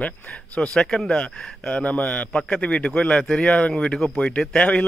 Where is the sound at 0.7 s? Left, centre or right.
Centre.